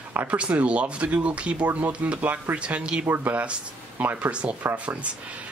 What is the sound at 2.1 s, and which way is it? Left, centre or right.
Speech, right.